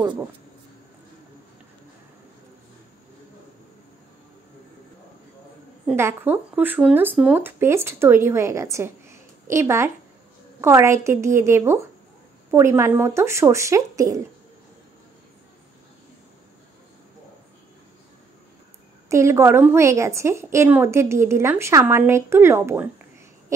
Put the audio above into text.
করব। দেখো খুব সুন্দর স্মুথ পেস্ট তৈরি হয়ে গেছে। এবার কড়াইতে দিয়ে দেব পরিমাণ মতো সর্ষের তেল। তেল গরম হয়ে গেছে, এর মধ্যে দিয়ে দিলাম সামান্য একটু লবণ।